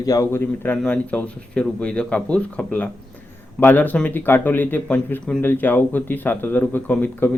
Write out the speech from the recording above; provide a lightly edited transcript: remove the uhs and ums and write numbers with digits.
आवक होती मित्रांनो आणि 6400 रुपये इथं कापूस खपला. बाजार समिती काटोल येथे 25 क्विंटलची आवक होती, 7000 रुपये कमीत कमी.